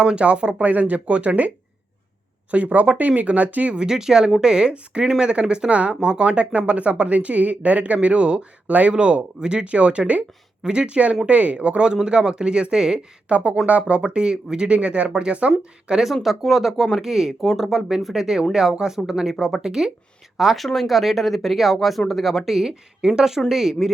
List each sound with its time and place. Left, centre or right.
0.0 s speech: right
0.6 s speech: right
3.8 s speech: centre; by 10.2 s right
10.6 s speech: right
13.2 s speech: right
16.2 s speech: centre
17.4 s speech: centre
17.7 s speech: centre